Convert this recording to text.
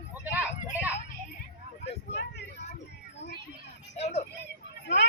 ఓకేనా? రెడీనా?